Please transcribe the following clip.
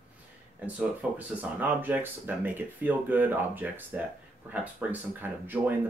And so it focuses on objects that make it feel good, objects that perhaps bring some kind of joy in the